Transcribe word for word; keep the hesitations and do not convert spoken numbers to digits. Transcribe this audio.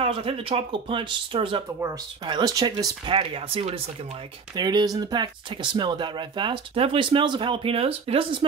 I think the Tropical Punch stirs up the worst. All right, let's check this patty out, see what it's looking like. There it is in the pack. Let's take a smell of that right fast. Definitely smells of jalapenos. It doesn't smell